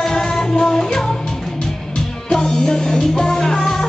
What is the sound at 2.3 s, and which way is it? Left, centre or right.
Music, centre.